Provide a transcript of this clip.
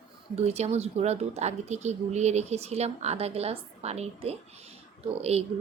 2 চামচ গুঁড়া দুধ আগে থেকে গুলিয়ে রেখেছিলাম আধা গ্লাস পানিতে। তো এইগুলো।